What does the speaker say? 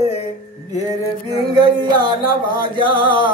बेर बिंगरिया ना बाजा।